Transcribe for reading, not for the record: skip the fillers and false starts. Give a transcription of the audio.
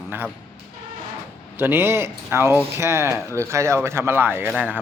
นะครับ ตัวนี้เอาแค่หรือใครจะเอาไปทำอะไรก็ได้นะครับ